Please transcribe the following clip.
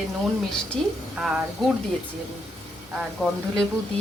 নুন, মিষ্টি আর গুড় দিয়েছি আমি, আর গন্ধলেবু দিয়ে।